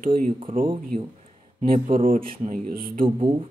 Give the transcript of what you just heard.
Тою кров'ю непорочною здобув.